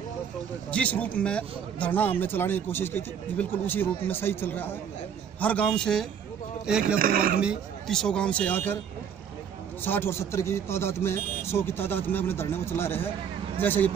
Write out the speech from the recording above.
जिस रूप में धरना हमने चलाने की कोशिश की थी, बिल्कुल उसी रूप में सही चल रहा है। हर गांव से एक या दो आदमी 300 गांव से आकर 60 और 70 की तादाद में, 100 की तादाद में अपने धरने को चला रहे हैं। जैसे कि।